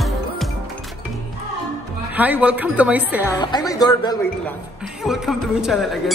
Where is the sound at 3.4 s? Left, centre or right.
Centre.